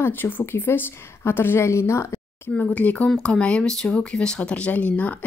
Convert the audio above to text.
غتشوفوا كيفاش غترجع لينا. كما قلت لكم بقاو معايا باش تشوفوا كيفاش غترجع لينا.